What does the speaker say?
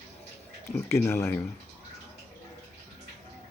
กินอะไรวะ